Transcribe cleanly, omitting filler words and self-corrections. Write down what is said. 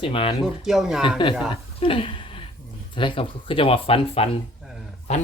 สิหมาน ชุดเกี่ยวหญ้านี่ล่ะ จะได้ครับคือจะว่าฝัน เออ ฝัน